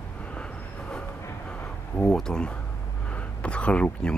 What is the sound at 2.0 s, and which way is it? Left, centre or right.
Speech, centre.